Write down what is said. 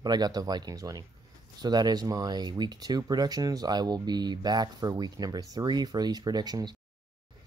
But I got the Vikings winning. So that is my week 2 predictions. I will be back for week number 3 for these predictions.